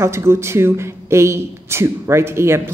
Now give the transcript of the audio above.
How to go to A2, right? AN.